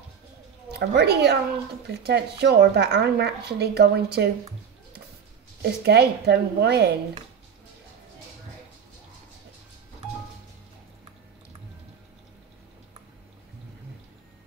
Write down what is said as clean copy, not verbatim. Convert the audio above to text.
I'm really 100% sure that I'm actually going to escape and win.